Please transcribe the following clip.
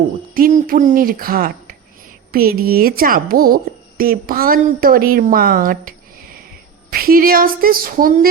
তিনপুন্নির ঘাট, পেরিয়ে যাব তেপান্তরের মাঠ। ফিরে আসতে সন্ধে।